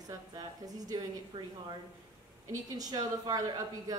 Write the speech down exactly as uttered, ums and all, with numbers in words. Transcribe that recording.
Accept that because he's doing it pretty hard. And you can show the farther up you go.